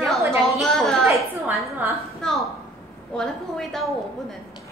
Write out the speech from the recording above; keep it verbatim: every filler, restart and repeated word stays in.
你要跟我讲，你一口就可以吃完是吗？ No，我那个味道我不能。